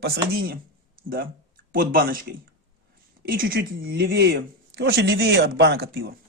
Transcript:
Посередине, да, под баночкой. И чуть-чуть левее, короче, левее от банок от пива.